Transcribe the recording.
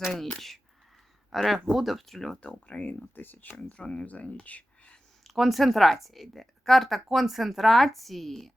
За ніч. РФ буде обстрілювати Україну тисячами дронів за ніч. Концентрація йде. Карта концентрації.